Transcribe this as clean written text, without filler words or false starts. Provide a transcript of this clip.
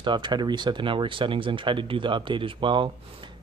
Stuff, try to reset the network settings and try to do the update as well.